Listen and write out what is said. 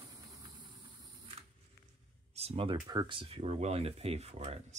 Some other perks if you were willing to pay for it.